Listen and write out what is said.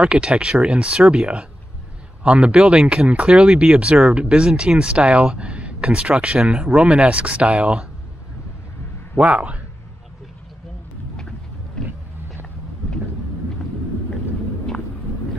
Architecture in Serbia. On the building can clearly be observed Byzantine style construction, Romanesque style. Wow.